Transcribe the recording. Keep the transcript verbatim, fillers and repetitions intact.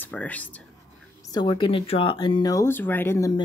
First. So we're gonna draw a nose right in the middle.